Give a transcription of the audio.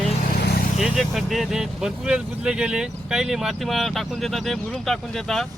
हे जे खड्डे ते भरपूर वेळेस बुजले गेले, काही नाही, माती टाकून देतात, ते मुरुम टाकून देतात.